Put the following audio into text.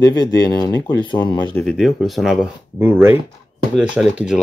DVD, né? Eu nem coleciono mais DVD, eu colecionava Blu-ray. Vou deixar ele aqui de